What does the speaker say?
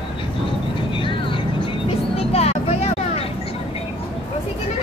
Piste ka. Bayaw na. O sige na.